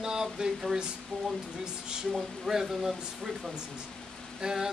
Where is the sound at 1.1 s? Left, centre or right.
Centre.